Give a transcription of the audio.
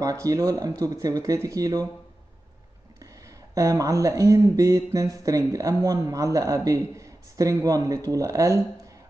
4 كيلو، ال M2 بتساوي 3 كيلو. معلقين باثنين string، ال M1 معلقة ب string 1 اللي طولها L.